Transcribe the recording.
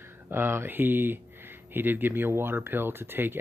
He did give me a water pill to take.